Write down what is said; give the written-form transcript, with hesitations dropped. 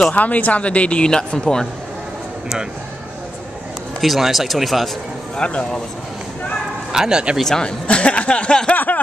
So how many times a day do you nut from porn? None. He's lying. It's like 25. I nut all the time. I nut every time.